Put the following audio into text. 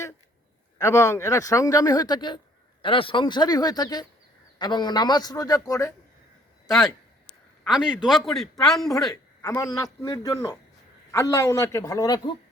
এবং এরা সংযমী হয়ে থাকে, এরা সংসারী হয়ে থাকে এবং নামাজ রোজা করে। তাই আমি দোয়া করি প্রাণ ভরে আমার নাতনির জন্য, আল্লাহ ওনাকে ভালো রাখুক।